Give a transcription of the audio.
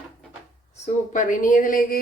Super. ഇനി ഇതിലേക്ക്